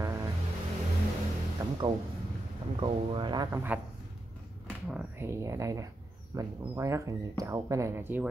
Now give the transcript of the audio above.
Cẩm cù lá cẩm thạch. Thì đây nè, mình cũng có rất là nhiều chậu, cái này là chỉ quay.